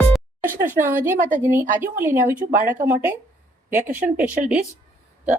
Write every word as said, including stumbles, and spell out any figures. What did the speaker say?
શ્રી કૃષ્ણ, જય માતાજીની. આજે હું લઈને આવી છું બાળકો માટે vacation special dish. તો.